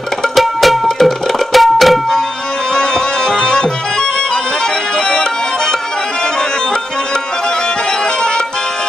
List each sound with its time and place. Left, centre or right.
0.4 s music: centre
0.8 s tabla: centre
2.7 s music: left